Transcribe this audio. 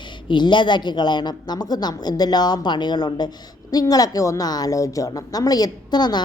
ഇല്ലാതാക്കി കളയണം. നമുക്ക് എന്തെല്ലാം പണികളുണ്ട്. നിങ്ങളൊക്കെ ഒന്ന് ആലോചിച്ചോണം. നമ്മൾ എത്ര.